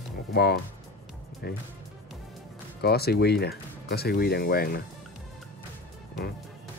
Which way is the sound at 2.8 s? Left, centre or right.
Left.